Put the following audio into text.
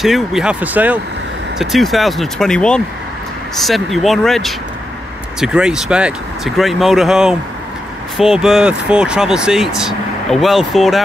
Two we have for sale. It's a 2021 71 reg. It's a great spec, it's a great motorhome, 4 berth, 4 travel seats, a well thought out.